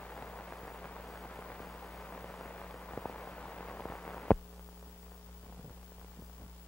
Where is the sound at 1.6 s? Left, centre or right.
Left.